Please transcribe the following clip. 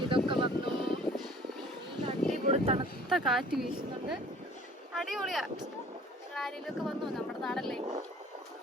ഇതൊക്കെ വന്നു. നല്ല അടിപൊളി തണുത്ത കാറ്റ് വീശുന്നുണ്ട്. അടിപൊളിയാ. നിങ്ങൾ ആരെങ്കിലും ഒക്കെ വന്നു, നമ്മുടെ നാടല്ലേ.